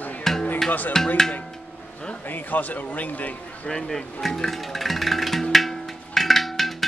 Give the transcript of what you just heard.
I think he calls it a ring ding. Huh? I think he calls it a ring ding. Ring ding. Ring ding.